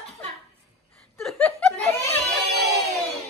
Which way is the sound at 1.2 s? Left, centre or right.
Centre.